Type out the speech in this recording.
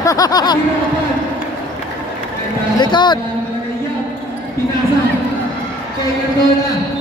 Likod. Pinasa kay Cardona.